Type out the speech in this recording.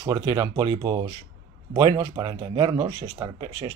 Suerte eran pólipos buenos, para entendernos,